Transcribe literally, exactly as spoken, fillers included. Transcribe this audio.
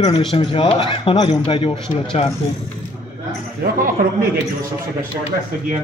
Különösen, hogyha ha nagyon begyorsul a csákó. Akarok még egy gyorsabb sebességet, lesz egy ilyen.